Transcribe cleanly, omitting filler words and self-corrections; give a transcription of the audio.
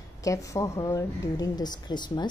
kept for her during this Christmas.